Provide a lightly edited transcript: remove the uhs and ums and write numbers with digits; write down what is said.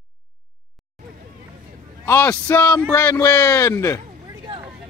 Awesome, Branwen!